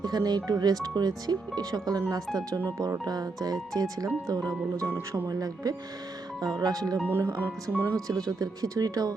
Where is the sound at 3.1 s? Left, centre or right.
Right.